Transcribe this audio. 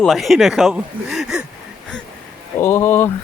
ไหลนะครับ โอ้